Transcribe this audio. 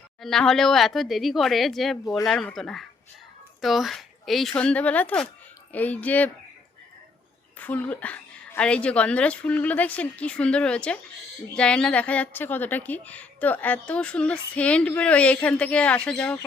না হলে ও এত দেরি করে যে বলার মতো না। তো এই সন্ধেবেলা তো এই যে ফুল আর এই যে গন্ধরাজ ফুলগুলো দেখছেন কি সুন্দর হয়েছে, জানি না দেখা যাচ্ছে কতটা কি। তো এত সুন্দর সেন্ট বেরোয় এখান থেকে আসা যাওয়া।